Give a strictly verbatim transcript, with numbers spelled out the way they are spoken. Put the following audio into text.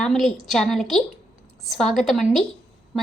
Family ఛానల్కి స్వాగతం అండి.